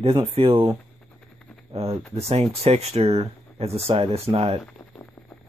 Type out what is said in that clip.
It doesn't feel the same texture as the side that's not.